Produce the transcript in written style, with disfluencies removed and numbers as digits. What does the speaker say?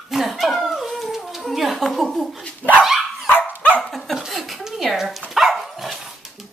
No. No. Come here.